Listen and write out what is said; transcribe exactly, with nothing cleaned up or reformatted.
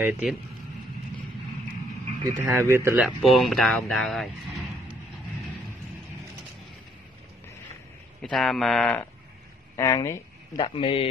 ទៀត គឺថាវាទម្លាក់ពងបដើបដើហើយ គឺថាមកអាងនេះដាក់មេ។